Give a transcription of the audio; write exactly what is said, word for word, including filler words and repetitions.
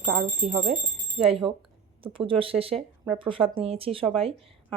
আরতি হবে। যাই হোক, তো পুজোর শেষে আমরা প্রসাদ নিয়েছি সবাই।